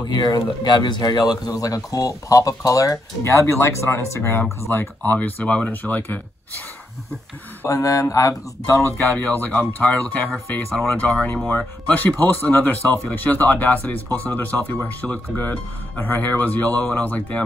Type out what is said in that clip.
Here and Gabby's hair yellow because it was like a cool pop of color. Gabby likes it on Instagram because, like, obviously, why wouldn't she like it? And then I'm done with Gabby. I was like, I'm tired of looking at her face. I don't want to draw her anymore. But she posts another selfie. Like, she has the audacity to post another selfie where she looked good and her hair was yellow. And I was like, damn.